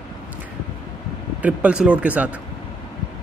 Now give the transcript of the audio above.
Triple slot के साथ।